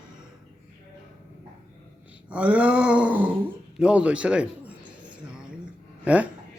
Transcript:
Alo. Ne oldu İsa dayım? He?